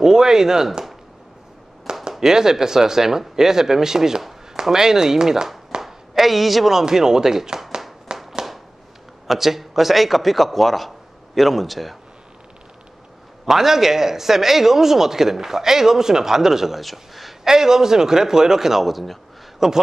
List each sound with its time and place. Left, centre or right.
0.0 s speech: centre
2.1 s speech: centre
5.8 s a sound: centre
6.7 s speech: centre
8.1 s clapping: right
9.3 s a man's voice: centre
13.5 s a man's voice: centre
17.5 s speech: centre
18.9 s a man's voice: centre
19.6 s speech: centre